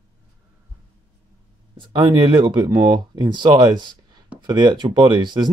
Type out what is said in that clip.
It's only a little bit more in size for the actual bodies. There's